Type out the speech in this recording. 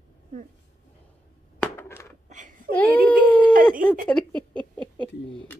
तेरी भी।